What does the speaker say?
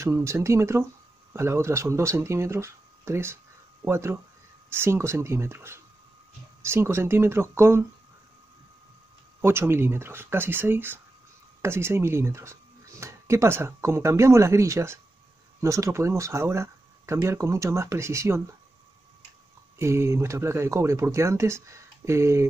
Un centímetro, a la otra son 2 centímetros, 3, 4, 5 centímetros. 5 centímetros con 8 milímetros, casi 6 milímetros. ¿Qué pasa? Como cambiamos las grillas, nosotros podemos ahora cambiar con mucha más precisión nuestra placa de cobre, porque antes